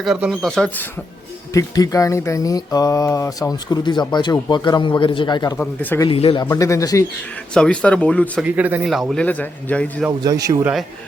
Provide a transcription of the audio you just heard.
करतो ना तसंच ठिकठिकाणी त्यांनी संस्कृती जपायचे उपक्रम वगैरे जे काय करतात ना ते सगळे लिहिलेलं आहे. आपण ते त्यांच्याशी सविस्तर बोलूच. सगळीकडे त्यांनी लावलेलंच आहे. जय जिजाऊ, जय शिवराय.